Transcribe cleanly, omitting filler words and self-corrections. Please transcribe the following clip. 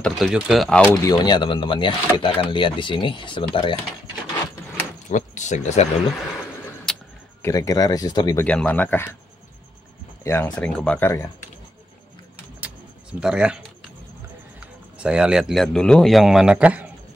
Tertuju ke audionya teman-teman ya. Kita akan lihat di sini sebentar ya. Saya geser dulu. Kira-kira resistor di bagian manakah yang sering kebakar ya? Sebentar ya. Saya lihat-lihat dulu yang manakah.